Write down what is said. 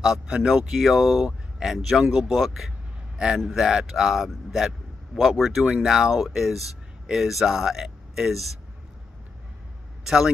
of Pinocchio and Jungle Book, and that what we're doing now is telling.